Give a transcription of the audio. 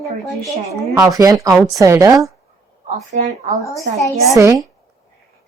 Position of an outsider of an outsider. Say.